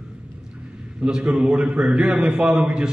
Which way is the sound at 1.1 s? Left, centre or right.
Centre.